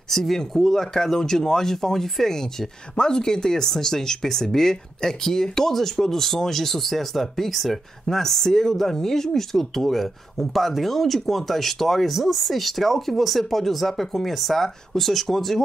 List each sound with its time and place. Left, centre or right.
0.1 s speech: centre
3.0 s speech: left; by 15.6 s centre